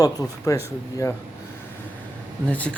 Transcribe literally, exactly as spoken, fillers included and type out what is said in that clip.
Тут пишуть, я не цікавий.